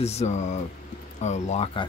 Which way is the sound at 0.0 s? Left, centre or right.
Left.